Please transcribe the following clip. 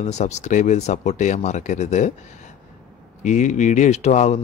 Subscribe ചെയ്ത് support ചെയ്യാൻ മറക്കരുത്. ഈ വീഡിയോ ഇഷ്ടമാകുന്ന.